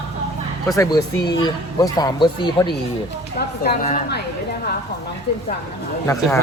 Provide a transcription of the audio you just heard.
ก็ใส่เบอร์4เบอร์3เบอร์4พอดี รับติดตามช่องใหม่ด้วยนะคะ ของน้องเจนจังนะคะ นะคะ